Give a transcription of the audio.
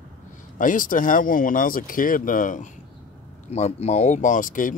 I used to have one when I was a kid. My old boss gave